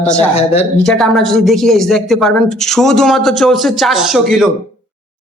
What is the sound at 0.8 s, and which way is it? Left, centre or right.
Speech, centre.